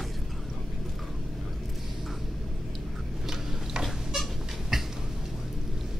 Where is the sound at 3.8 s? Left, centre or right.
Centre.